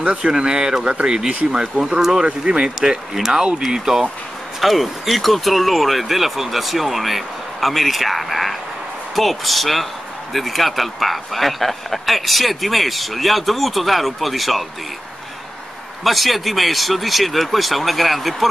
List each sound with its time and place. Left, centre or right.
0.2 s speech: centre
2.0 s speech: centre
2.4 s speech: centre
4.6 s speech: centre
16.0 s speech: centre